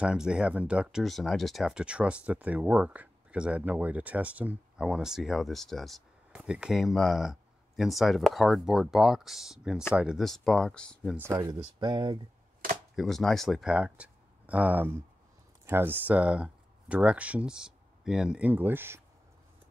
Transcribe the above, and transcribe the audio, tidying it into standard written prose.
Sometimes they have inductors, and I just have to trust that they work because I had no way to test them. I want to see how this does. It came inside of a cardboard box, inside of this box, inside of this bag. It was nicely packed. Has directions in English.